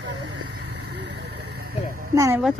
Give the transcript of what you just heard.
ନାଇଁ, ନାଇଁ, ବସ।